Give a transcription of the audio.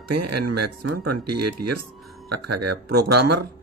हैं and maximum 28 years रखा गया। प्रोग्रामर।